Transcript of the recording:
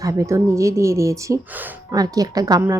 খাবে, তো নিজেই দিয়ে দিয়েছি আর কি একটা গামলার।